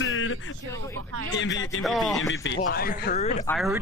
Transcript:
Dude. MVP, MVP. I heard.